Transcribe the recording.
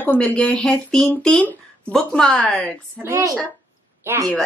को मिल गए हैं 3-3 बुकमार्क्स, है ना ईशा? ये।